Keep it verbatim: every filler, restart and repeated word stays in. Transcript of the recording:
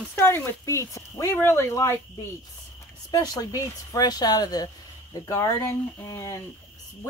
Starting with beets. We really like beets, especially beets fresh out of the, the garden, and we